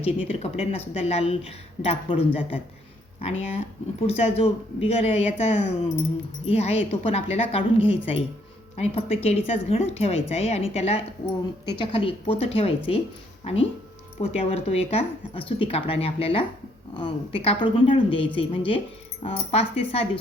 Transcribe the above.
नाही तर कपड्यांनासुद्धा लाल डाग पडून जातात. आणि पुढचा जो बिगर याचा हे आहे तो पण आपल्याला काढून घ्यायचा आहे आणि फक्त केळीचाच घड ठेवायचा आहे आणि त्याला त्याच्याखाली एक पोतं ठेवायचे आणि पोत्यावर तो एका सुती कापडाने आपल्याला ते कापड गुंडाळून द्यायचे. म्हणजे 5 ते 6 दिवस.